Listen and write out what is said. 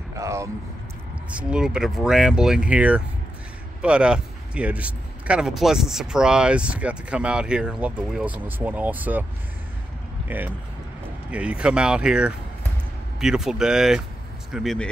It's a little bit of rambling here, but you know, just kind of a pleasant surprise. Got to come out here. Love the wheels on this one also. And you know, you come out here, beautiful day. It's going to be in the